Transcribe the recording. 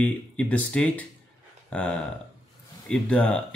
If the state, if the